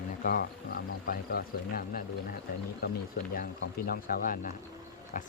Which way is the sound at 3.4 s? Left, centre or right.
Left.